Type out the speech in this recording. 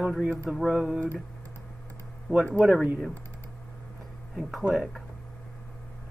Boundary of the road, whatever you do, and click.